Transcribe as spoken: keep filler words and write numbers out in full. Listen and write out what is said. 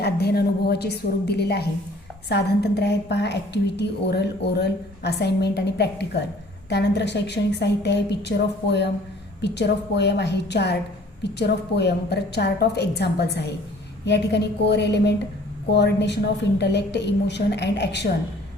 अध्ययन अनुभवाचे स्वरूप दिलेलं आहे. साधनतंत्रे आहेत पहा, activity, oral, oral, assignment आणि प्रॅक्टिकल. त्यानंतर शैक्षणिक साहित्य आहे, picture of poem, picture of poem आहे, chart, picture of poem, परत chart of examples आहे. या ठिकाणी core element, coordination of intellect, emotion and action.